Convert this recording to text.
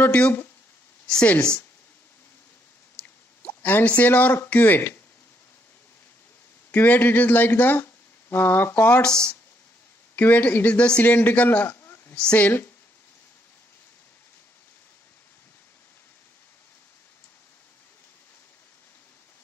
Tube cells and cell or cuvette. Cuvette, it is like the quartz cuvette, it is the cylindrical cell.